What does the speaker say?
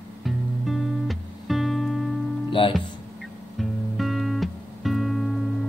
Life.